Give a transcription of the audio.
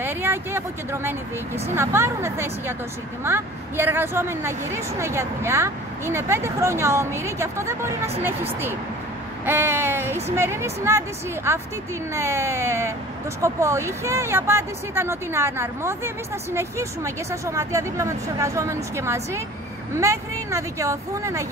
Και η αποκεντρωμένη διοίκηση να πάρουν θέση για το ζήτημα, οι εργαζόμενοι να γυρίσουν για δουλειά. Είναι 5 χρόνια όμηροι και αυτό δεν μπορεί να συνεχιστεί. Η σημερινή συνάντηση αυτή το σκοπό είχε. Η απάντηση ήταν ότι είναι αναρμόδιοι. Εμείς θα συνεχίσουμε και σαν σωματεία δίπλα με τους εργαζόμενους και μαζί μέχρι να δικαιωθούν, να